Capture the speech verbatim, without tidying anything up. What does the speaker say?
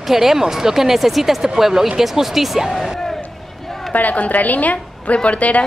Queremos, lo que necesita este pueblo y que es justicia. Para Contralínea, reportera.